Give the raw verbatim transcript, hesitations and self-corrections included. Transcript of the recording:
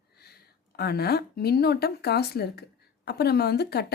ஆனால் மின்னோட்டம் காசில் இருக்குது. அப்போ நம்ம வந்து கட்ட.